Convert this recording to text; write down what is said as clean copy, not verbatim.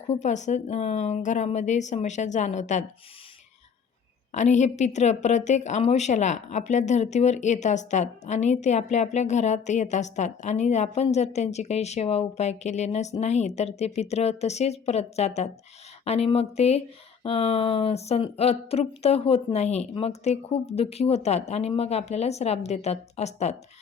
खूप असं घरामध्ये समस्या जाणवतात. आणि हे पित्र प्रत्येक अमावस्येला आपल्या धर्तीवर येत असतात आणि ते आपल्या आपल्या घरात येत असतात. आणि आपण जर त्यांची काही सेवा उपाय केले नाही तर ते पित्र तसेच परत जातात आणि मग ते अतृप्त होत नाही, मग ते खूप दुःखी होतात आणि मग आपल्याला श्राप देतात असतात.